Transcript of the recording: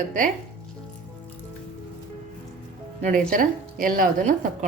ನೋಡಿ, ಈ ಥರ ಎಲ್ಲದನ್ನು ತಕ್ಕೊಂಡು.